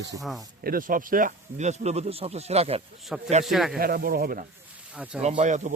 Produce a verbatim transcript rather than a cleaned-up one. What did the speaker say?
হ্যাঁ। এটা সবচেয়ে দিনাজপুরের ভিতরে সবচেয়ে সেরা খ্যার। এর থেকে সবথেকে সেরা খ্যার। খ্যার আর বড় হবে না। আচ্ছা। লম্বায় এত।